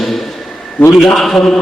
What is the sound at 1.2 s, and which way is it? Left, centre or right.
Speech, centre.